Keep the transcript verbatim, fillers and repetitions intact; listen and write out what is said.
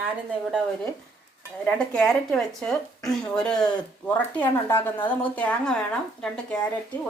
ഞാനിന്ന് ഇവിടെ ഒരു രണ്ട് ക്യാരറ്റ് വെച്ച് ഒരു ഉറട്ടിയാണ് ഉണ്ടാക്കുന്നത്. നമുക്ക് തേങ്ങ വേണം, രണ്ട് ക്യാരറ്റ്.